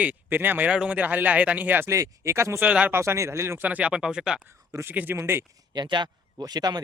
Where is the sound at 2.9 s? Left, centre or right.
Right.